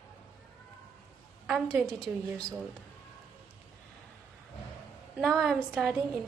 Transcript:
I'm 22 years old. Now I am studying in